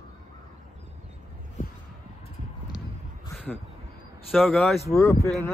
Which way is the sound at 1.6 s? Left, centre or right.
Left.